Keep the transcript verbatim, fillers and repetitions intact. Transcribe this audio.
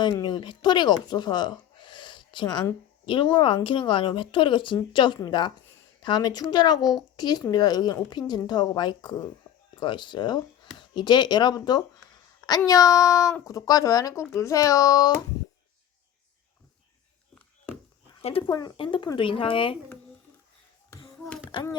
여기 배터리가 없어서 지금 안, 일부러 안 키는 거 아니고 배터리가 진짜 없습니다. 다음에 충전하고 키겠습니다. 여긴 오핀 센터하고 마이크가 있어요. 이제 여러분도 안녕! 구독과 좋아요는 꼭 누르세요. 핸드폰, 핸드폰도 인상해. 안녕.